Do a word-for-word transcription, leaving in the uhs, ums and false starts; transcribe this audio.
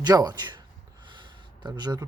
Działać. Także tutaj.